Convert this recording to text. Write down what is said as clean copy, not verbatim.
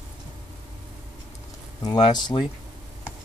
And lastly,